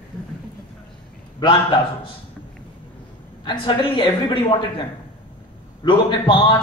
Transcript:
Brand Tazos. And suddenly everybody wanted them. लोग अपने 5